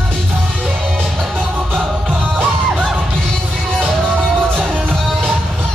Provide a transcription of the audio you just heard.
너무 바빠. 너무 busy.